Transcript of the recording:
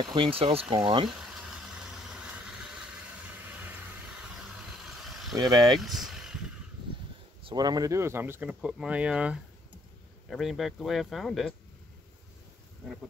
The queen cell's gone. We have eggs. So what I'm going to do is I'm just going to put my everything back the way I found it. I'm going to put